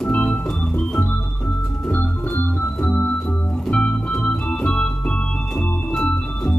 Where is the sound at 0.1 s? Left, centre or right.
Left.